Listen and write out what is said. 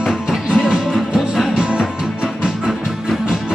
관세음보살.